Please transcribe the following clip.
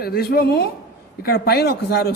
రిషభము ఇక్కడ పైన ఒకసారి.